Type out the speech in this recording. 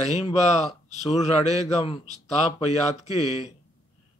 رحیم به څو ژړېږم ستا په یاد کې.